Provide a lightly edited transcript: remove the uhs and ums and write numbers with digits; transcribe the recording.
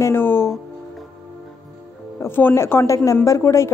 నేను phone contact number కూడా ఇక్కడ.